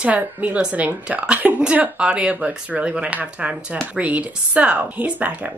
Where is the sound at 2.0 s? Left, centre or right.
Right.